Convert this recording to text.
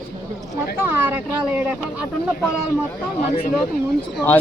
మొత్తం 6 ఎకరాలు 7 ఎకరాలు అటున్న పొలాలు మొత్తం మనిషి లోతు ముంచుకొని.